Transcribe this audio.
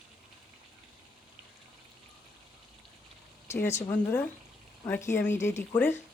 ঠিক আছে বন্ধুরা, বাকি আমি রেডি করে।